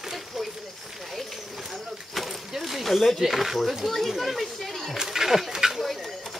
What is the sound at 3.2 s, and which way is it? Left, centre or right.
Speech, centre.